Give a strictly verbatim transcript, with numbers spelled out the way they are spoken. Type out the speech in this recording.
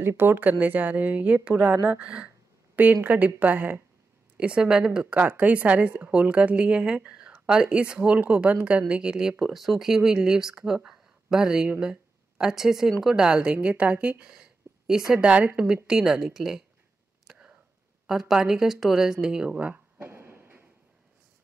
Report करने जा रही हूँ। ये पुराना पेंट का डिब्बा है, इसमें मैंने कई सारे होल कर लिए हैं और इस होल को बंद करने के लिए सूखी हुई लीव्स को भर रही हूँ मैं। अच्छे से इनको डाल देंगे ताकि इससे डायरेक्ट मिट्टी ना निकले और पानी का स्टोरेज नहीं होगा।